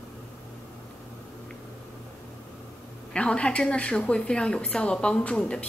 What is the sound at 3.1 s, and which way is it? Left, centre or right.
A woman's voice, left.